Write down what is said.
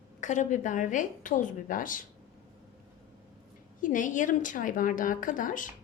Karabiber ve toz biber. Yine yarım çay bardağı kadar.